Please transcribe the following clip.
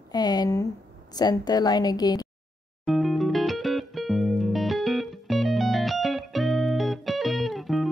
and center line again.